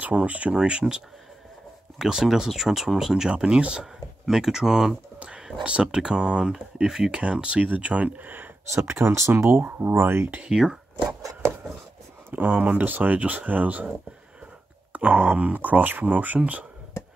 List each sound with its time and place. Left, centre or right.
0.1 s speech: right; by 3.3 s centre
3.3 s speech: centre
3.8 s speech: centre
5.2 s speech: right
7.6 s speech: right
8.7 s speech: right
9.3 s speech: right
10.3 s speech: centre
12.3 s speech: right
14.9 s speech: right